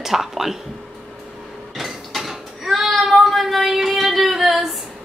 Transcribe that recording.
Top one. No, Mama, no, you need to do this.